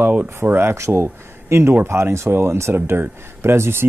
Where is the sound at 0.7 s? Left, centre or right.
Right.